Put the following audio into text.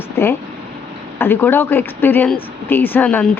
వస్తే అది కూడా ఒక ఎక్స్పీరియన్స్ తీసాను అంతే.